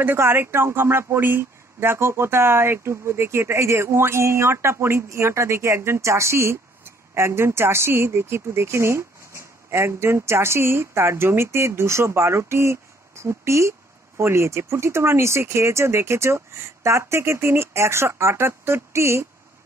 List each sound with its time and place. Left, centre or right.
0.0 s speech: right